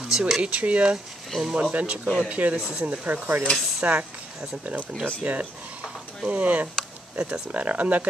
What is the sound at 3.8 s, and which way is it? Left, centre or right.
Speech, right.